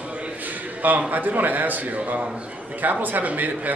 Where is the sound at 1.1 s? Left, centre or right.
Right.